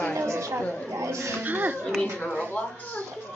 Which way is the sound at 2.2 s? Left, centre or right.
Left.